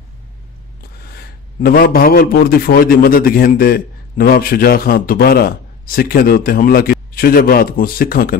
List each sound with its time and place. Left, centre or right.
1.0 s a man's voice: left